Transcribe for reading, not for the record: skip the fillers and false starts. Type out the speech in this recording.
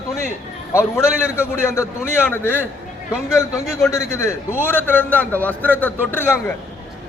துணி, அவர் உடலில் இருக்கக்கூடிய அந்த துணியானது தொங்கிக் கொண்டிருக்குது. தூரத்துல இருந்து அந்த வஸ்திரத்தை தொட்டிருக்காங்க.